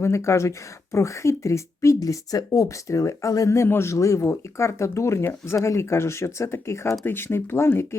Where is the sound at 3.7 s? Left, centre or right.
Left.